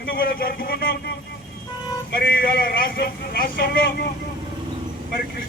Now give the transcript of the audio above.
కూడా జరుపుకున్నాం. మరి ఇవాళ రాష్ట్రంలో మరి.